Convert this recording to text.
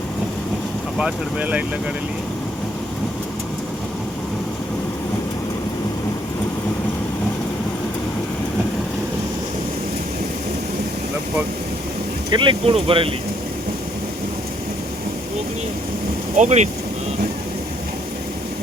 આ પાછળ બે લાઈટ લગાડેલી. લગભગ કેટલીક ગુણું ભરેલી? 19.